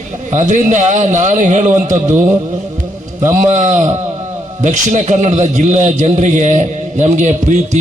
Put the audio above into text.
ಅದರಿಂದ ನಾನು ಹೇಳುವಂಥದ್ದು, ನಮ್ಮ ದಕ್ಷಿಣ ಕನ್ನಡದ ಜಿಲ್ಲೆಯ ಜನರಿಗೆ ನಮಗೆ ಪ್ರೀತಿ.